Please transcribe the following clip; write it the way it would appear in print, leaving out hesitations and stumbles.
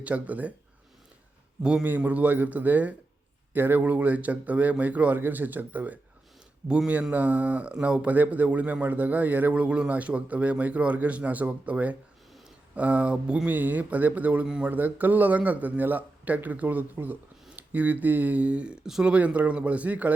ಹೆಚ್ಚಾಗ್ತದೆ, ಭೂಮಿ ಮೃದುವಾಗಿರ್ತದೆ, ಎರೆಹುಳುಗಳು ಹೆಚ್ಚಾಗ್ತವೆ, ಮೈಕ್ರೋ ಆರ್ಗ್ಯಾನ್ಸ್ ಹೆಚ್ಚಾಗ್ತವೆ. ಭೂಮಿಯನ್ನು ನಾವು ಪದೇ ಪದೇ ಉಳುಮೆ ಮಾಡಿದಾಗ ಎರೆಹುಳುಗಳು ನಾಶವಾಗ್ತವೆ, ಮೈಕ್ರೋ ಆರ್ಗ್ಯಾನ್ಸ್ ನಾಶವಾಗ್ತವೆ. ಭೂಮಿ ಪದೇ ಪದೇ ಉಳುಮೆ ಮಾಡಿದಾಗ ಕಲ್ಲಾದಂಗೆ ಆಗ್ತದೆ ನೆಲ, ಟ್ಯಾಕ್ಟ್ರಿ ತುಳಿದು ತುಳಿದು. ಈ ರೀತಿ ಸುಲಭ ಯಂತ್ರಗಳನ್ನು ಬಳಸಿ ಕಳೆ.